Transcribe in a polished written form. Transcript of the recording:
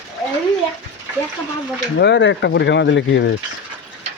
আরে একটা পরীক্ষা না দিলে কি হবে?